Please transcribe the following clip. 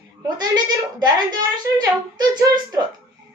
હું તમને તેનું ઉદાહરણ દ્વારા સમજાવું તો જળ સ્ત્રોત.